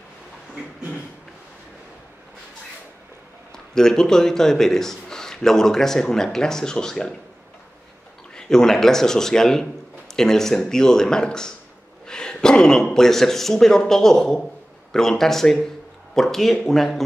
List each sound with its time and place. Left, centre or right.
3.5 s a man's voice: centre
8.4 s a man's voice: centre
12.1 s a sound: centre
12.9 s a man's voice: centre